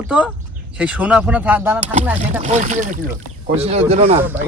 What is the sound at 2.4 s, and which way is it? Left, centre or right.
Speech, right.